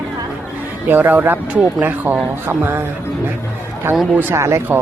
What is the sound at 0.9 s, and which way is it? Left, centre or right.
Speech, right.